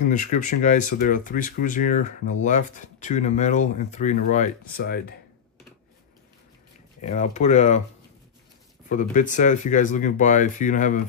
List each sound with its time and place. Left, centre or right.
0.0 s speech: left
7.0 s speech: left
8.8 s speech: left